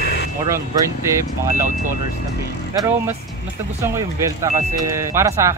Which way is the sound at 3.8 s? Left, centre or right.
Centre.